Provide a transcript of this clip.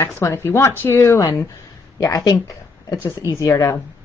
Next one if you want to. And yeah, I think it's just easier to